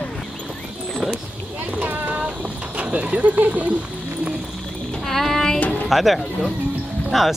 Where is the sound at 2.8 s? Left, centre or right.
Right.